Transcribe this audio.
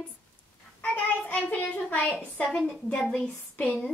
Alright guys, I'm finished with my 7 deadly spins.